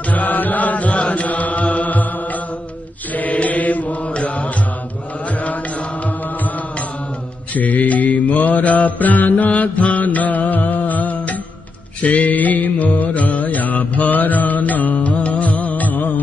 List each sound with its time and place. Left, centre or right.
0.1 s mantra: left
4.1 s music: left
5.4 s mantra: left
7.5 s mantra: left
12.0 s music: left